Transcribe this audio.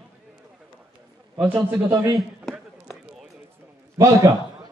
Walczący gotowi? Walka!